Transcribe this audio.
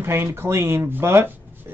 Pain to clean, but